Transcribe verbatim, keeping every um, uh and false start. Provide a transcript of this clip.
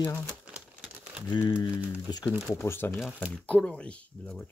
Du, de ce que nous propose Tamiya, enfin du coloris de la voiture.